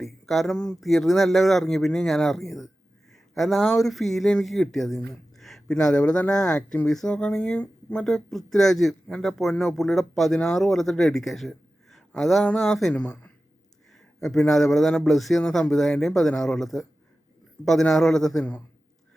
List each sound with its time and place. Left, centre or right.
0.0 s a man's voice: centre
3.1 s a sound: centre
3.8 s a man's voice: centre
5.4 s a sound: centre
5.8 s speech: centre
8.0 s a man's voice: centre
13.9 s a man's voice: centre